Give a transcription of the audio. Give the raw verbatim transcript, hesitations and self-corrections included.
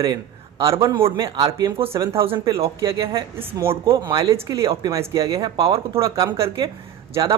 Drain. Urban mode में R P M को seven thousand पे लॉक किया गया है। इस मोड को माइलेज के लिए ऑप्टिमाइज किया गया है। पावर को थोड़ा कम करके ज़्यादा।